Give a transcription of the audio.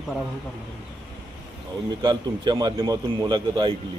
पराभव करणार? अहो, मी काल तुमच्या माध्यमातून मुलाखत ऐकली.